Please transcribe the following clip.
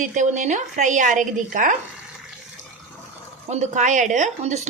ಇತ್ತೆ ಒಂದೇನು ಫ್ರೈ ಆರೆಗ್ ದೀಕ. ಒಂದು ಕಾಯಡ್ ಒಂದು.